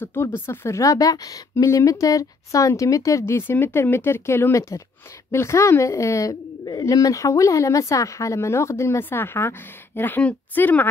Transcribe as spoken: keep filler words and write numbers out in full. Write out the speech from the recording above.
الطول بالصف الرابع، مليمتر، سنتيمتر، ديسيمتر، متر، كيلومتر. بالخام آه، لما نحولها لمساحة، لما ناخذ المساحة رح تصير مع.